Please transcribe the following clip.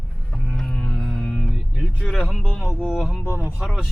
일주일에 한 번 오고 한 번은 활어.